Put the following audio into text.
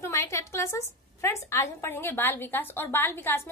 To my TET classes. Friends, आज हम पढ़ेंगे बाल विकास और बाल विकास में।